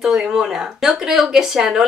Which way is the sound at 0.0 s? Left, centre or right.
Centre.